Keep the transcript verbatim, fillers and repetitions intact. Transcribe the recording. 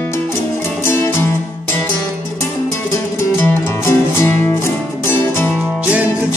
Gentle.